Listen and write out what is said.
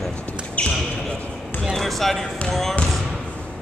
The inner side of your forearms.